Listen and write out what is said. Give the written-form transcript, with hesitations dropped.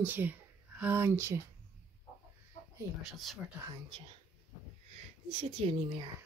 Handje, handje. Hé, waar is dat zwarte handje? Die zit hier niet meer.